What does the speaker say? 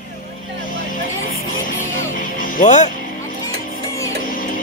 What?